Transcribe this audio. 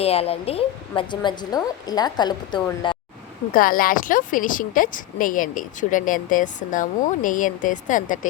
చేయాలండి. మధ్య మధ్యలో ఇలా కలుపుతూ ఉండాలి. ఇంకా లాస్ట్లో ఫినిషింగ్ టచ్ నెయ్యి అండి. చూడండి ఎంత వేస్తున్నాము, నెయ్యి ఎంత వేస్తే అంత.